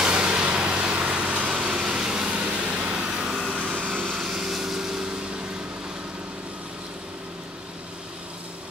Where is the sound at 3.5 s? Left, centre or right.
Right.